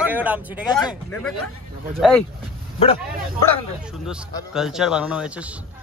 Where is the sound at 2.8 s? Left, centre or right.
Centre.